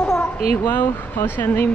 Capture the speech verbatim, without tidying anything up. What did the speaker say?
Y wow, o sea, no.